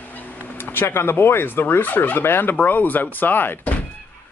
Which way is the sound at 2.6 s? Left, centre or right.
Left.